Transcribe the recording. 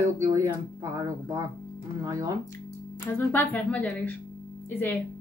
Jó ilyen párokban. Nagyon. Ez most bárkinek magyar is. Izé.